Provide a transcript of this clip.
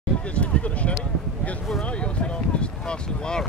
He goes, have you got a chamois? He goes, where are you? I said, I'm just passing Lara.